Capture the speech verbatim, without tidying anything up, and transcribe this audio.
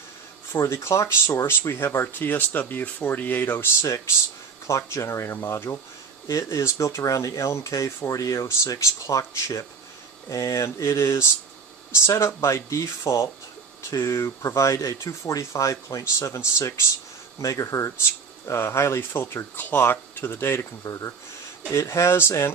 For the clock source, we have our T S W forty-eight oh six clock generator module. It is built around the L M K forty-eight oh six clock chip, and it is set up by default to provide a two forty-five point seven six megahertz uh, highly filtered clock to the data converter. It has an